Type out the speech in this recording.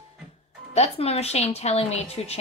That's my machine telling me to